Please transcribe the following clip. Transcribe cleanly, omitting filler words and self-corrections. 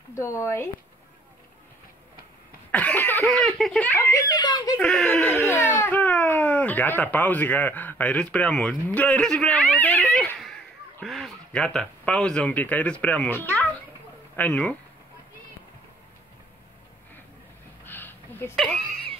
2. Am găsit-o, am găsit-o! Gata, pauză, că ai râs prea mult. Ai râs prea mult, ai râs. Gata, pauză un pic, ai râs prea mult. Ai, nu? Ai găsit-o?